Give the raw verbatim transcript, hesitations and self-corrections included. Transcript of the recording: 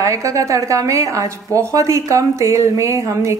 जायका का तड़का में आज बहुत ही कम तेल में हम एक।